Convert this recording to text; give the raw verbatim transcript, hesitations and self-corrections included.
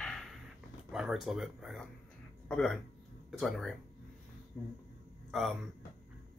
My heart's a little bit. Hang on. I'll be fine. It's fine, don't worry. Um.